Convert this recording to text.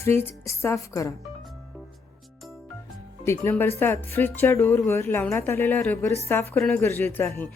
Fridge साफ करा. टीप number 7, फ्रीजच्या डोरवर लावण्यात आलेला रबर साफ करणं गरजेचं आहे.